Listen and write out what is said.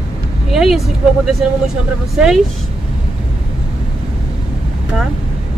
E é isso que vai acontecendo, eu vou mostrando pra vocês. Tá?